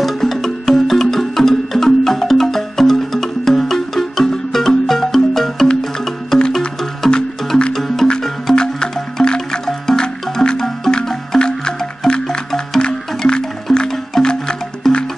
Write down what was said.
(no speech)